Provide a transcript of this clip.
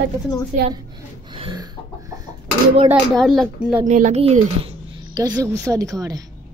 कसम से यार, ये बड़ा डर लगने लगी, ये कैसे गुस्सा दिखा रहा है।